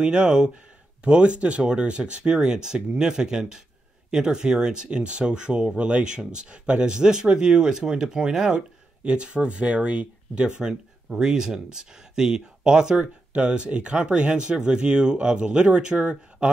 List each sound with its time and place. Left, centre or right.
0.0 s speech: right